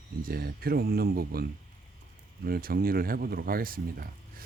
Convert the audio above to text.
이제 필요 없는 부분을 정리를 해 보도록 하겠습니다.